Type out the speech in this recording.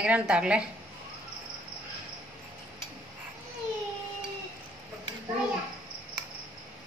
Naigra tarle.